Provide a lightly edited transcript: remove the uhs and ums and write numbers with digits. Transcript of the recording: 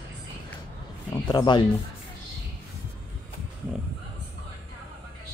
É um trabalhinho.